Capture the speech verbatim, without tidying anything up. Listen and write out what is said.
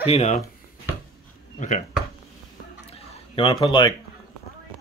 Jalapeno. Okay. You wanna put like